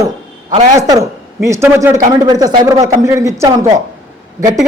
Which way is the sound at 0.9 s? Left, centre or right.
Centre.